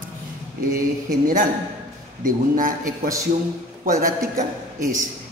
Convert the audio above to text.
General de una ecuación cuadrática es